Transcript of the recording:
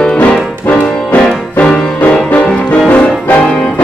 (no speech)